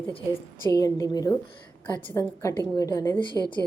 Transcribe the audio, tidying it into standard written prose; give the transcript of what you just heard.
అయితే చేయండి. మీరు ఖచ్చితంగా కటింగ్ వీడియో అనేది షేర్.